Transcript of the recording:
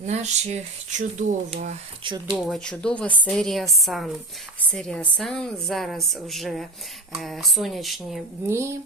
Наша чудова, чудова, чудова серія Sun. Серія Sun, зараз вже сонячні дні.